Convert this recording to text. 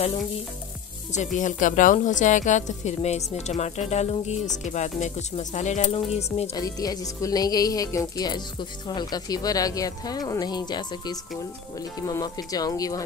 डालूंगी। जब ये हल्का ब्राउन हो जाएगा तो फिर मैं इसमें टमाटर डालूंगी। उसके बाद मैं कुछ मसाले डालूंगी इसमें। अदिति आज स्कूल नहीं गई है क्योंकि आज उसको थोड़ा हल्का फीवर आ गया था और नहीं जा सकी स्कूल। बोली कि मम्मा फिर जाऊंगी वहाँ।